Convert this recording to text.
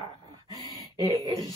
It is.